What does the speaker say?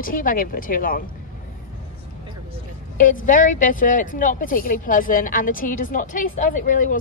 Tea bag in for too long. It's very bitter, it's not particularly pleasant, and the tea does not taste as it really was.